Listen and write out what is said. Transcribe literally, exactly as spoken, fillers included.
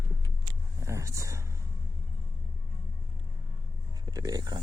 Evet. Şöyle bir ekran.